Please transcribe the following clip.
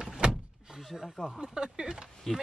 Did you hit that car? No. You